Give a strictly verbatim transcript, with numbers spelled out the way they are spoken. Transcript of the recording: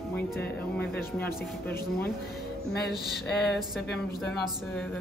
Muita, uma das melhores equipas do mundo, mas uh, sabemos da nossa, da